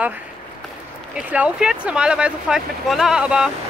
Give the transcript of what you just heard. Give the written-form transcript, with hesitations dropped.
Ich laufe jetzt. Normalerweise fahre ich mit Roller, aber